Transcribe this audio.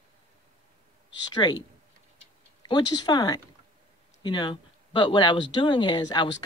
straight, which is fine, you know. But what I was doing is I was